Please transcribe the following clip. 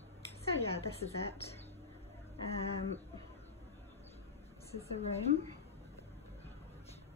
So yeah, this is it. This is the room.